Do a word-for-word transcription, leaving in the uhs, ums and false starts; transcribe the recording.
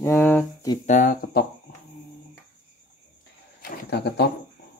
Ya, kita ketok. Kita ketok.